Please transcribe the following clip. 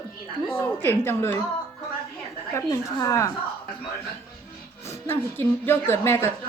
เก่งจังเลย แป๊บหนึ่งค่ะ นั่งสิกินโยเกิร์ตแม่กับ